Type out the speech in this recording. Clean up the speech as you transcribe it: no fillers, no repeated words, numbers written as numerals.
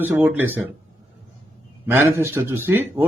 చూసి ఓట్లేశారు, మేనిఫెస్టో చూసి.